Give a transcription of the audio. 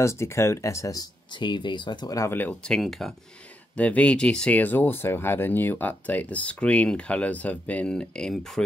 Does decode SSTV, so I thought I'd have a little tinker. The VGC has also had a new update. The screen colours have been improved.